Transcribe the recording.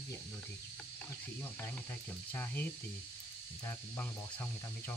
Viện rồi thì bác sĩ mọi cái người ta kiểm tra hết thì người ta cũng băng bó xong người ta mới cho.